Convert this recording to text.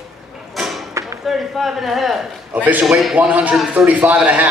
135 and a half. Official weight 135 and a half.